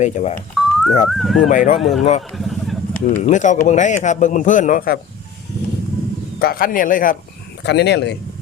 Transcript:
จะว่านะครับมือใหม่เนาะมือเงาะ มือเก่ากับเบิ่งได้ครับเบิ่งมันเพิ่นเนาะครับ กะคันเนียนเลยครับคันแน่ๆเลย